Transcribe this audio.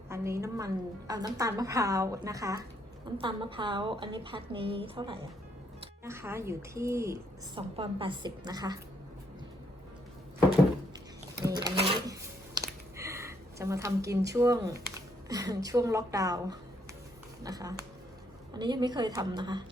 อันนี้น้ำมันเอาน้ำตาลมะพร้าวนะคะ น้ำตาลมะพร้าว อันนี้แพ็คนี้เท่าไหร่อะนะคะ อยู่ที่2ปอนด์80นะคะ นี่อันนี้ จะมาทำกินช่วงล็อกดาวน์นะคะ อันนี้ยังไม่เคยทำนะคะ